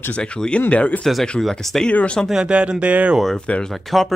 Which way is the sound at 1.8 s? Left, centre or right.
Left.